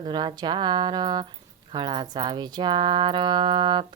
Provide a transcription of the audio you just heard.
दुराचार खळाचा विचार.